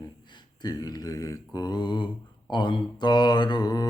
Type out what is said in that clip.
তিলেক অন্তর।